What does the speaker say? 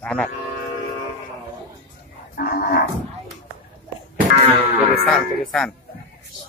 Anak. Kurusan, kurusan.